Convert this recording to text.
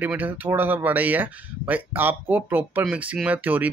से थोड़ा सा बड़ा ही है भाई। आपको प्रॉपर मिक्सिंग में थ्योरी।